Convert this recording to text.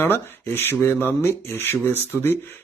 യേശുവേ നന്ദി, യേശുവേ സ്തുതി.